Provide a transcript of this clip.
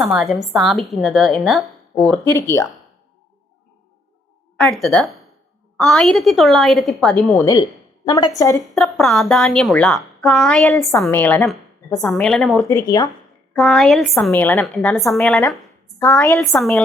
സമാജം സ്ഥാപിക്കുന്നത് എന്ന് ഓർത്തിരിക്കുക. അടുത്തത് 1913 നമ്മുടെ ചരിത്ര പ്രാധാന്യമുള്ള കായൽ സമ്മേളനം. അപ്പൊ സമ്മേളനം ഓർത്തിരിക്കുക, കായൽ സമ്മേളനം. എന്താണ് സമ്മേളനം? കായൽ സമ്മേളനം.